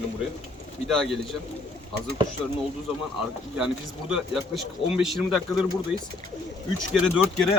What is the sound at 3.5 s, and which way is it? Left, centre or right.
Speech, centre.